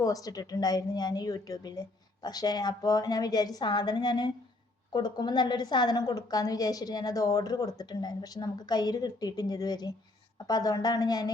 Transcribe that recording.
Post ഇട്ടിട്ടുണ്ടായിരുന്നു ഞാൻ യൂട്യൂബിൽ. പക്ഷേ അപ്പോൾ ഞാൻ വിചാരിച്ചു സാധനം ഞാൻ കൊടുക്കുമ്പോൾ നല്ലൊരു സാധനം കൊടുക്കാമെന്ന് വിചാരിച്ചിട്ട് ഞാനത് ഓർഡർ കൊടുത്തിട്ടുണ്ടായിരുന്നു. പക്ഷെ നമുക്ക് കയ്യിൽ കിട്ടിയിട്ടില്ല ഇതുവരെ. അപ്പോൾ അതുകൊണ്ടാണ് ഞാൻ.